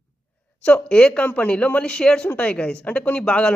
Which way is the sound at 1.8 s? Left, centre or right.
Centre.